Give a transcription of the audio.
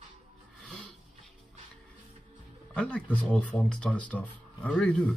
I like this all font style stuff. I really do.